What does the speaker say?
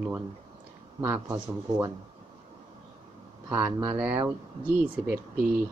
นวนมากพอสมควร ผ่านมาแล้ว 21 ปี